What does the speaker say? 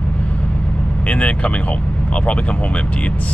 And then coming home. I'll probably come home empty. It's